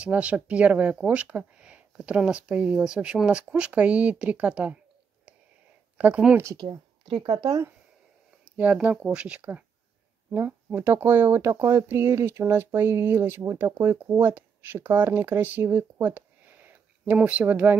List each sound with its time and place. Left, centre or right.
0.0 s speech: right
5.9 s speech: right
8.9 s speech: centre
10.3 s speech: right
11.4 s speech: right
13.8 s speech: right